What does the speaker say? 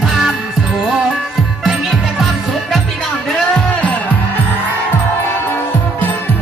ความสุขให้มีแต่ความสุขนะพี่น้องเด้อ